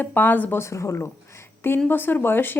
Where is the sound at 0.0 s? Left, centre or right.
Left.